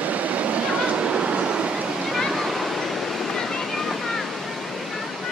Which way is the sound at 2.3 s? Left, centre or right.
Centre.